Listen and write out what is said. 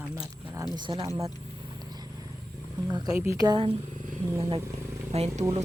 Salamat. Maraming salamat, mga kaibigan, na nagpahintulot.